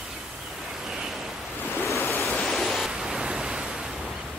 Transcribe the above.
(no speech)